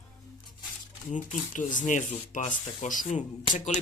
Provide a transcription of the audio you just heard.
Ну, тут знизу паз також. Ну, це коли.